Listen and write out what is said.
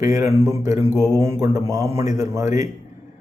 பேரன்பும் பெருங்கோபமும் கொண்ட மாமனிதர் மாதிரி.